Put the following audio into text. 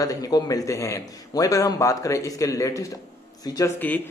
देखने को मिलते हैं। वहीं पर हम बात करें इसके लेटेस्ट फीचर्स की।